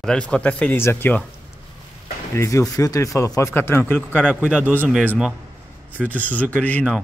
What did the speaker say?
Ele ficou até feliz aqui, ó. Ele viu o filtro e falou, pode ficar tranquilo que o cara é cuidadoso mesmo, ó. Filtro Suzuki original.